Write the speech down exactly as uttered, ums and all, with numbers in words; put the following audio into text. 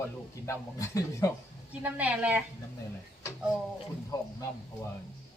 ลูกกินน้ำมังไงพี่น้อง กินน้ำแหน่แหละ กินน้ำเนยเลย โอ้ คุณท้องน้ำเพราะว่า